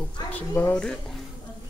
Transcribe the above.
That's about it.